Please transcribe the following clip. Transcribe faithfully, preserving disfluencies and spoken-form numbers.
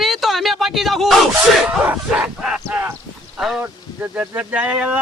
તો અમે પાકી જાહું.